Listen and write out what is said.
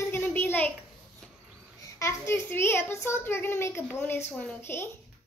It's gonna be like after 3 episodes, we're gonna make a bonus one, okay?